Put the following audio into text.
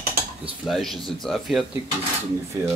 Das Fleisch ist jetzt auch fertig, das ist ungefähr